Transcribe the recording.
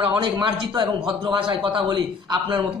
অনেক মার্জিত এবং ভদ্র ভাষায় কথা বলি, আপনার মতো।